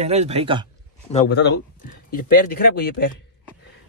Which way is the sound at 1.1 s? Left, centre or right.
Left.